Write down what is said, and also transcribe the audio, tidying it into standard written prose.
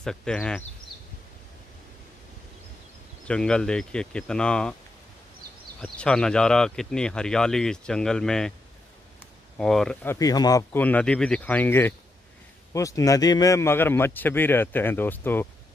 सकते हैं जंगल देखिए, कितना अच्छा नज़ारा, कितनी हरियाली इस जंगल में। और अभी हम आपको नदी भी दिखाएंगे, उस नदी में मगरमच्छ भी रहते हैं दोस्तों।